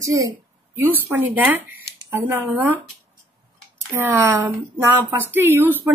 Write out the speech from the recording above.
Use பண்ணிட்டேன். அதனால தான் நான் ஃபஸ்ட்டு யூஸ் பண்ண.